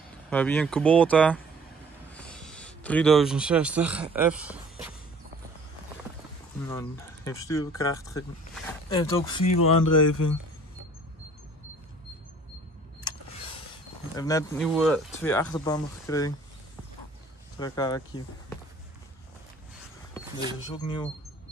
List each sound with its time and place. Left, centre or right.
0.3 s speech: centre
6.7 s speech: centre
9.6 s speech: left
14.1 s speech: centre
17.6 s speech: centre
20.7 s speech: centre